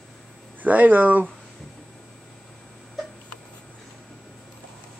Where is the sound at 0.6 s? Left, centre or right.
Right.